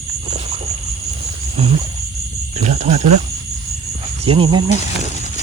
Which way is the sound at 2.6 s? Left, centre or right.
Centre.